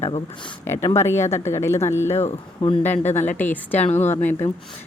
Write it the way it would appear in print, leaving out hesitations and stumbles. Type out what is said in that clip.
അപ്പോൾ ഏട്ടൻ പറയുക തട്ടുകടയിൽ നല്ല ഉണ്ടുണ്ട്, നല്ല ടേസ്റ്റാണെന്ന് പറഞ്ഞിട്ട്.